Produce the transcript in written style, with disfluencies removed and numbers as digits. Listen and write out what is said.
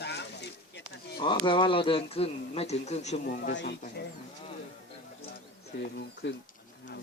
อ๋อแปลว่าเราเดินขึ้นไม่ถึงครึ่งชั่วโมงด้วยซ้ำไป4 โมงครึ่ง